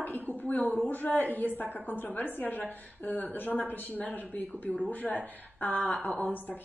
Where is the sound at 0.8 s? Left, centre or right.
Left.